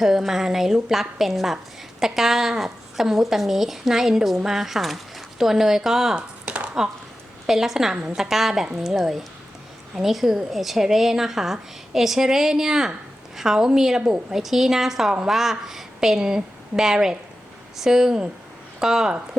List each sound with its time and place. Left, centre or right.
0.0 s a woman's voice: centre
6.1 s a sound: right
7.4 s a woman's voice: centre